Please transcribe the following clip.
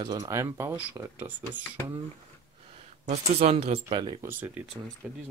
Also in einem Bauschritt. Das ist schon was Besonderes bei Lego City, zumindest bei diesem.